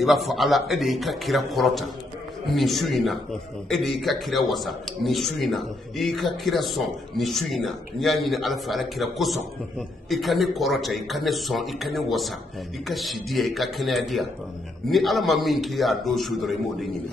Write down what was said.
I b'a fɔ Ala, e de y'i ka kira kɔrɔta nin su in na, e de y'i ka kira wasa nin su in na, i y'i ka kira sɔn nin su in na. N y'a ɲini Ala fɛ, Ala kira kosɔn, i ka ne kɔrɔta, i ka ne sɔn, i ka ne wasa, i ka si diya, i ka kɛnɛya diya. Ni Ala ma min k'i y'a don su dɔrɔn, i m'o de ɲini.